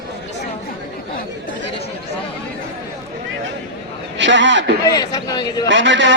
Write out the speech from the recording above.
Sohag committee.